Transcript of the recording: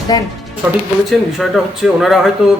দেন। সঠিক বলেছেন। বিষয়টা হচ্ছে ওনারা হয়তো